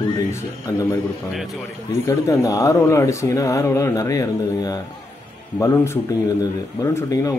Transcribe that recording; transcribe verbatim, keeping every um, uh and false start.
Cool drinks அந்த மாதிரி கொடுப்பாங்க. இதுக்கடுத்து அந்த ஆரோலாம் அடிச்சிங்கன்னா ஆரோலாம் நிறைய இருந்ததுங்க. பலூன் ஷூட்டிங் இருந்தது. பலூன் ஷூட்டிங்னால்.